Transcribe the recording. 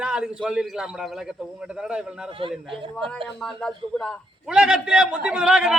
அதுக்கு சொல்லிருக்கலாம்டா விளக்கத்தை. உங்ககிட்ட தானடா இவ்வளவு நேரம் சொல்லியிருந்தேன். உலகத்திலே முத்தி முதலாக.